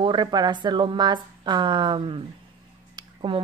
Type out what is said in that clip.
Para hacerlo más como.